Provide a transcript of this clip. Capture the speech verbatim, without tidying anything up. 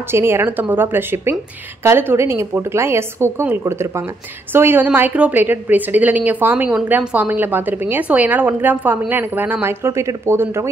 Chain இரநூத்தம்பது ரூபா plus shipping. கழுத்தோடு நீங்கள் போட்டுக்கலாம். எஸ் ஹூக்கும் உங்களுக்கு கொடுத்துருப்பாங்க. ஸோ இது வந்து micro plated bracelet. இதில் நீங்கள் farming one gram ஃபார்மிங்கில் பார்த்துருப்பீங்க. ஸோ என்னால் ஒன் கிராம் ஃபார்மிங்லாம் எனக்கு வேணாம், மைக்ரோ பிளேட்டட் போதுன்றவங்க.